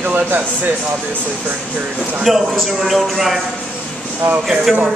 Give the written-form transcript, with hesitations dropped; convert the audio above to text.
To let that sit, obviously, for any period of time. No, because there were no dry. Oh, okay. If there were